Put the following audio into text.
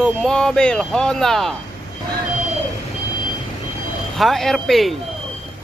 Mobil Honda HRV.